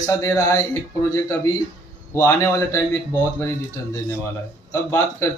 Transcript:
पैसा दे रहा है एक प्रोजेक्ट अभी, वो आने वाले टाइम में एक बहुत बड़ी रिटर्न देने वाला है। अब बात करते।